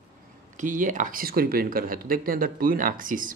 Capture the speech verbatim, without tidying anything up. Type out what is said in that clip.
कि ये एक्सिस को रिप्रेजेंट कर रहा है। तो देखते हैं the twin axis.